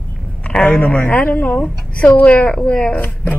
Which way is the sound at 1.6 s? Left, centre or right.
Left.